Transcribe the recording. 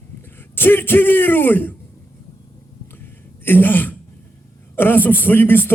Тільки віруй. І я разом з своїми.